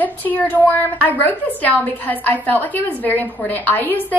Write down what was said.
To your dorm. I wrote this down because I felt like it was very important. I use